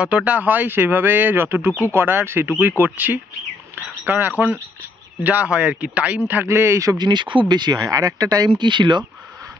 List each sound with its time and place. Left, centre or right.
0.0 s speech: centre
6.4 s a man's voice: right
7.0 s speech: right